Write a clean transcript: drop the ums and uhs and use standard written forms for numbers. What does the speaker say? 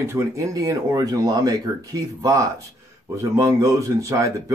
To an Indian origin lawmaker, Keith Vaz, was among those inside the